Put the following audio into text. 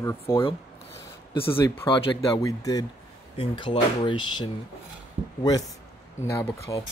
Foil. This is a project that we did in collaboration with Nabokov.